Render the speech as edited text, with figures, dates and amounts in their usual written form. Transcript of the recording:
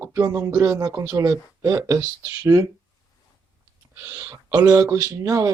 Kupioną grę na konsolę PS3, ale jakoś nie miałem.